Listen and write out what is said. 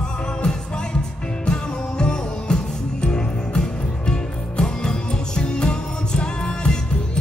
Is white, I'm a roaming free. From emotional tragedy.